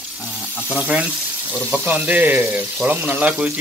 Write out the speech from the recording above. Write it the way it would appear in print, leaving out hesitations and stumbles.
அப்புறம் ஃப்ரெண்ட்ஸ், ஒரு பக்கம் வந்து குழம்பு நல்லா கொதிச்சு.